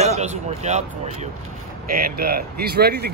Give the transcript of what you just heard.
It doesn't work out for you. And he's ready to